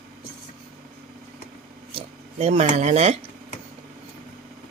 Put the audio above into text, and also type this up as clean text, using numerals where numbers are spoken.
เริ่มมาแล้วนะ